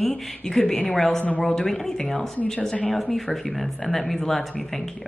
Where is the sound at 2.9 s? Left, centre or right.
Centre.